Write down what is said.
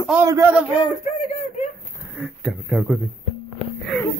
Oh, grab the phone. Grab it quickly.